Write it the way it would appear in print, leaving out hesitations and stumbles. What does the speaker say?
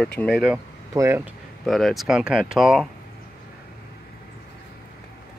Tomato plant, but it's gone kind of tall.